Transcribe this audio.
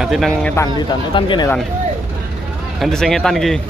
Ganti nang etan, etan, etan kene etan. Ganti sing etan iki.